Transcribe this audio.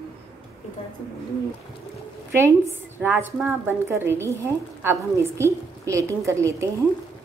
Friends, rajma बनकर ready है। अब हम इसकी प्लेटिंग कर लेते हैं।